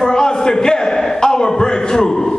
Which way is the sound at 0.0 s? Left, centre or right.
Left.